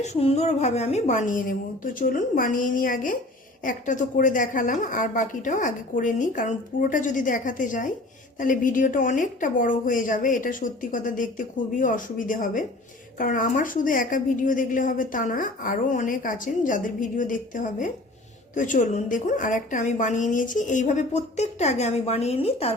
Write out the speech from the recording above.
সুন্দরভাবে আমি বানিয়ে নেব। তো চলুন বানিয়ে নিই আগে, একটা তো করে দেখালাম, আর বাকিটাও আগে করে নিই, কারণ পুরোটা যদি দেখাতে যাই তাহলে ভিডিওটা অনেকটা বড় হয়ে যাবে। এটা সত্যি কথা দেখতে খুবই অসুবিধে হবে, কারণ আমার শুধু একা ভিডিও দেখলে হবে তা না, আরও অনেক আছেন যাদের ভিডিও দেখতে হবে। তো চলুন দেখুন আর একটা আমি বানিয়ে নিয়েছি। এইভাবে প্রত্যেকটা আগে আমি বানিয়ে নিই, তারপর।